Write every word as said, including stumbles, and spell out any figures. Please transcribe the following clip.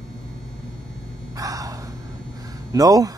No.